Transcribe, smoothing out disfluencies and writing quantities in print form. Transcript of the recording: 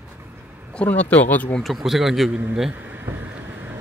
코로나 때 와가지고 엄청 고생한 기억이 있는데.